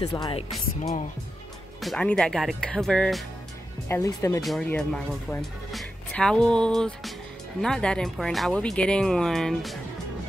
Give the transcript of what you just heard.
Is like small because I need that guy to cover at least the majority of my room floor. Towels, not that important. I will be getting one.